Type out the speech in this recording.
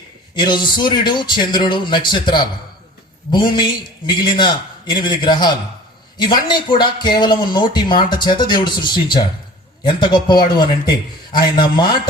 ఈరోజు సూర్యుడు, చంద్రుడు, నక్షత్రాలు, భూమి, మిగిలిన 8 గ్రహాలు, ఇవన్నీ కూడా కేవలం నోటి మాట చేత దేవుడు సృష్టించాడు. ఎంత గొప్పవాడు అని అంటే ఆయన మాట.